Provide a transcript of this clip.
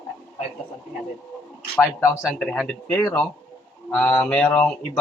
5,300. 5,300 pero merong iba.